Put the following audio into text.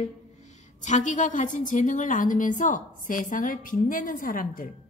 자기가 가진 재능을 나누면서 세상을 빛내는 사람들.